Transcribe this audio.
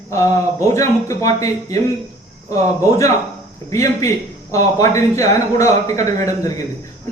బహుజన ముక్తి పార్టీ బహుజన BMP party నుంచి ఆయన కూడా టికెట్ వేయడం జరిగింది.